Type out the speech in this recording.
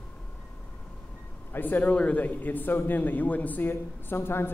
I said earlier that it's so dim that you wouldn't see it. Sometimes